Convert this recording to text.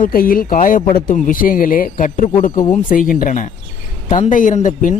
வாழ்க்கையில் காயப்படுத்தும் விஷயங்களே கற்றுக் கொடுக்கவும் செய்கின்றன. தந்தை இறந்த பின்.